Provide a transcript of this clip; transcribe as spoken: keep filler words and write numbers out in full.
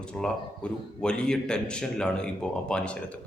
കുറിച്ചുള്ള ഒരു വലിയ ടെൻഷനിലാണ് ഇപ്പോൾ അപ്പാനി ശരത്ത്.